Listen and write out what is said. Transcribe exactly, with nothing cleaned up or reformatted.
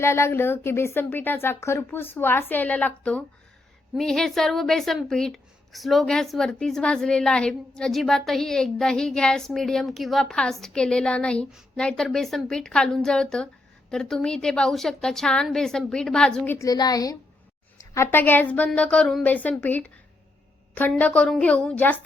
लागलं की बेसन पिठाचा खरपूस वास यायला लागतो. मी हे सर्व बेसन पीठ स्लो गॅसवरतीच भाजलेलं आहे. अजिबातही एकदाही गॅस मीडियम किंवा फास्ट केलेला नाही, नाहीतर बेसन पीठ खालून जळतं. तर तुम्ही इथे पाहू शकता, छान बेसन पीठ भाजून घेतलेलं आहे. आता गॅस बंद करून बेसन पीठ थंड करून घेऊ. जास्त.